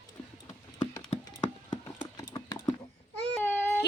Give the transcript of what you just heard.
কি?